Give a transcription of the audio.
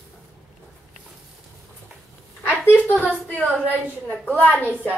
А ты что застыла, женщина? Кланяйся.